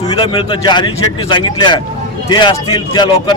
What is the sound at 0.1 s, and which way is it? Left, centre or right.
Speech, centre.